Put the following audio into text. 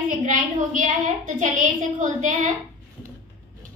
ये ग्राइंड हो गया है, तो चलिए इसे खोलते हैं।